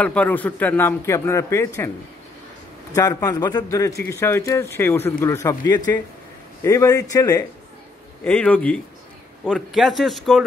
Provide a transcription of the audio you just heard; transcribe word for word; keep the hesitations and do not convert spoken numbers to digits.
Sulphur ওষুধটার নাম কি আপনারা পেয়েছেন? চার পাঁচ বছর ধরে চিকিৎসা হয়েছে, সেই ওষুধগুলো সব দিয়েছে। এইবার এই ছেলে, এই রোগী, ওর ক্যাচেস কোল্ড।